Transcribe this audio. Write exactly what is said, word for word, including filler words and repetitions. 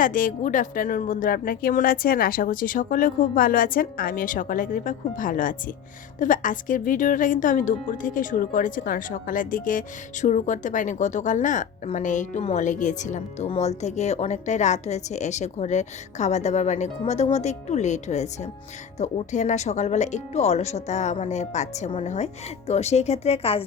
Radhe, good afternoon বন্ধুরা, আপনারা কেমন আছেন? আশা করছি সকলে খুব ভালো আছেন। আমিও সকলের কৃপা খুব ভালো আছি। তবে আজকের ভিডিওটা কিন্তু আমি দুপুর থেকে শুরু করেছি, কারণ সকালের দিকে শুরু করতে পারিনি। গতকাল না মানে একটু মলে গিয়েছিলাম, তো মল থেকে অনেকটাই রাত হয়েছে, এসে ঘরে খাবার দাবার মানে ঘুমাতে ঘুমাতে একটু লেট হয়েছে। তো উঠে না সকালবেলা একটু অলসতা মানে পাচ্ছে মনে হয়, তো সেই ক্ষেত্রে কাজ।